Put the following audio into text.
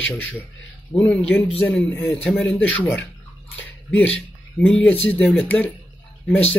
Çalışıyor. Bunun yeni düzenin temelinde şu var. Bir, milliyetçi devletler.